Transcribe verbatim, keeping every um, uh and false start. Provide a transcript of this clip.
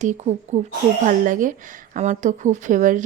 খুব খুব খুব ভালো লাগে, আমার তো খুব ফেভারিট।